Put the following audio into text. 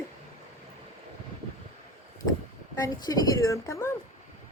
Ben içeri giriyorum, tamam mı?